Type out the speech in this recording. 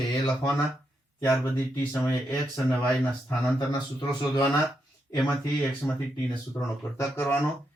એ લખવાના. ત્યાર પછી ટી સમયે એક્સ અને વાય ના સ્થાનાંતરના સૂત્રો શોધવાના. એમાંથી એક્સ માંથી ટી ને સૂત્રનો કર્તા કરવાનો.